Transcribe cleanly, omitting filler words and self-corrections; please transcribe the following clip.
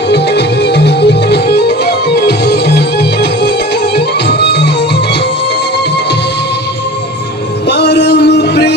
परम।